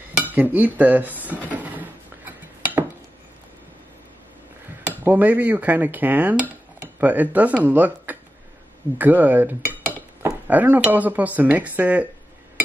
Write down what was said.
You can eat this. Well, maybe you kind of can, but it doesn't look good. I don't know if I was supposed to mix it.